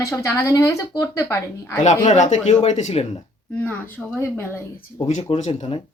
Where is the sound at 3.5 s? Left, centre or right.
Centre.